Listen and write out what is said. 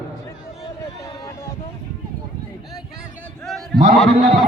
Maruf Billah.